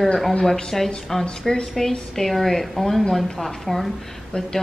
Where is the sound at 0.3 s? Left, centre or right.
Centre.